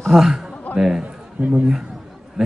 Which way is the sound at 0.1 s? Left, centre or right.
Centre.